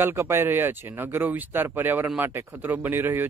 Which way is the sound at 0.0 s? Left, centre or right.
Right.